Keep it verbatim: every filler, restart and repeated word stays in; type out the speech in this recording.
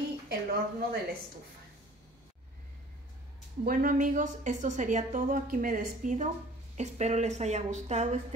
Y el horno de la estufa. Bueno amigos, esto sería todo. Aquí me despido. Espero les haya gustado este